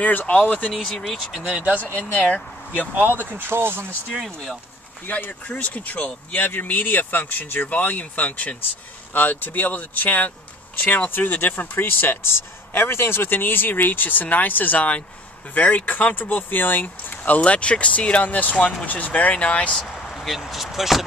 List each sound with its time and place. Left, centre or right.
0.0 s speech: left
0.8 s speech: centre
1.4 s speech: right
1.8 s speech: left
2.9 s speech: right
5.0 s speech: left
19.8 s a sound: centre
20.2 s speech: centre